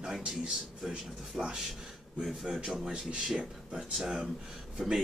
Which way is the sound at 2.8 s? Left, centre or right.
Centre.